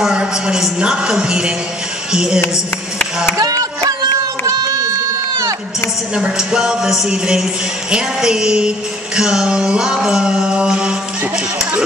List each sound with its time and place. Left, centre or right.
0.0 s music: centre
3.3 s music: right
4.5 s goat: right
6.1 s music: centre